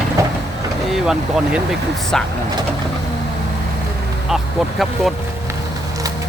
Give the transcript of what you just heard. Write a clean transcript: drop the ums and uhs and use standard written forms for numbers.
นี่วันก่อนเห็นไปขุดสระนั่น อ่ะกดครับกด